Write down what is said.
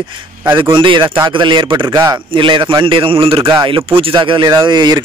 அதுக்கு வந்து ஏதாவது தாக்குதல் ஏற்பட்டிருக்கா, இல்லை ஏதாவது வண்டு எதுவும் விழுந்திருக்கா, இல்லை பூச்சி தாக்குதல் ஏதாவது.